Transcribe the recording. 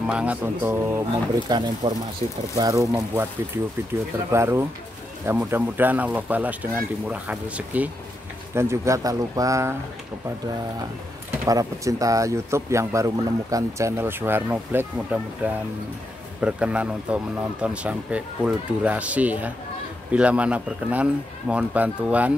Semangat untuk memberikan informasi terbaru, membuat video-video terbaru. Ya, mudah-mudahan Allah balas dengan dimurahkan rezeki. Dan juga tak lupa kepada para pecinta YouTube yang baru menemukan channel Suharno Black, mudah-mudahan berkenan untuk menonton sampai full durasi ya. Bila mana berkenan, mohon bantuan.